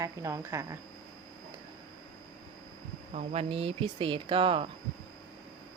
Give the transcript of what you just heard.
พี่น้องค่ะ ของวันนี้พิเศษก็